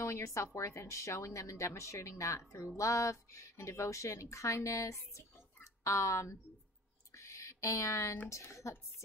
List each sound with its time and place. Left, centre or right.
0.0 s speech: left
7.1 s a sound: left
8.3 s speech: left